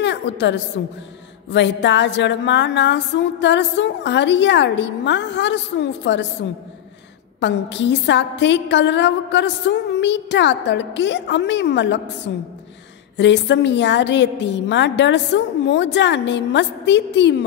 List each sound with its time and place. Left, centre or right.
0.0 s a woman's voice: left
7.3 s a woman's voice: left